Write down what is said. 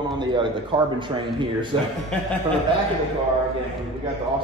On the carbon train here. So from the back of the car, again, we got the